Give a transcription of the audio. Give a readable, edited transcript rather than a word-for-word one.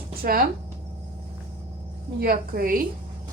Ще м'який.